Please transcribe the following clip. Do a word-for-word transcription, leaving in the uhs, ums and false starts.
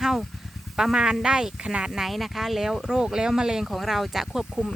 เฮาประมาณได้ขนาดไหนนะคะ แล้วโรคแล้วแมลงของเราจะควบคุม